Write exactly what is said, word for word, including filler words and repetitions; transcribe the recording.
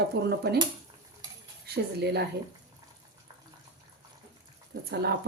पूर्णपणे शिजलेला आहे. तर चला आपण.